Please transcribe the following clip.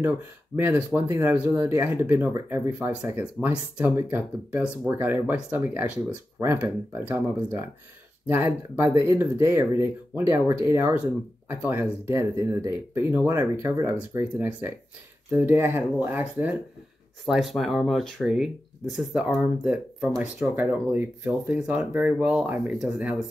Over. Man, there's one thing that I was doing the other day. I had to bend over every 5 seconds. My stomach got the best workout ever. My stomach actually was cramping by the time I was done. Now, by the end of the day, every day, one day I worked 8 hours and I felt like I was dead at the end of the day. But you know what? I recovered. I was great the next day. The other day I had a little accident, sliced my arm on a tree. This is the arm that from my stroke, I don't really feel things on it very well. I mean, it doesn't have the